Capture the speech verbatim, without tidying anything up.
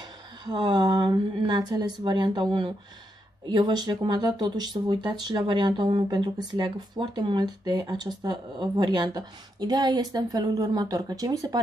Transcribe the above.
Uh, n-ați ales varianta unu. Eu v-aș recomanda totuși să vă uitați și la varianta unu pentru că se leagă foarte mult de această uh, variantă. Ideea este în felul următor, că ce mi se pare